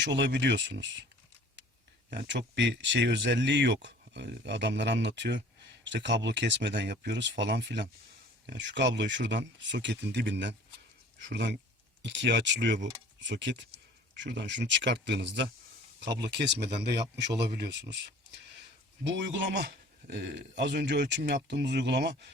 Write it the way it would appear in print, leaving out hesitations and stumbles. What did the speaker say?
Olabiliyorsunuz. Yani çok bir şey özelliği yok. Adamlar anlatıyor. İşte kablo kesmeden yapıyoruz falan filan. Yani şu kabloyu şuradan soketin dibinden şuradan ikiye açılıyor bu soket. Şuradan şunu çıkarttığınızda kablo kesmeden de yapmış olabiliyorsunuz. Bu uygulama az önce ölçüm yaptığımız uygulama.